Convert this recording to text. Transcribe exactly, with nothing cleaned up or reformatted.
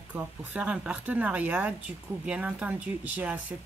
D'accord, pour faire un partenariat. Du coup, bien entendu, j'ai accepté.